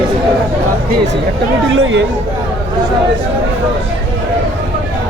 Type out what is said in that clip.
ভাত খেয়েছি একটা রুটি লইয়ে।